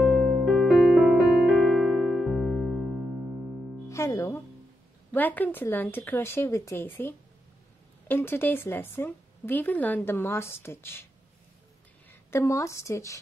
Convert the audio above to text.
Hello, welcome to Learn to Crochet with Daisy. In today's lesson, we will learn the moss stitch. The moss stitch